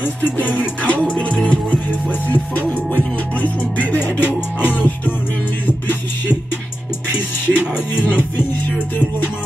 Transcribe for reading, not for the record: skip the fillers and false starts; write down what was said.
Instagram get cold. They looking around here for C4. Waiting on the blitz from big bad though. I don't know start on this bitch of shit. Piece of shit. I was using a finisher shirt that blow my.